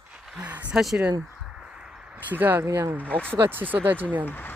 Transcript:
사실은 비가 그냥 억수같이 쏟아지면.